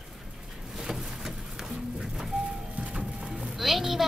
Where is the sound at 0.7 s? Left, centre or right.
Centre.